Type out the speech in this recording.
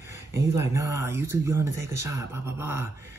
And he's like, nah, you too young to take a shot, blah, blah, blah.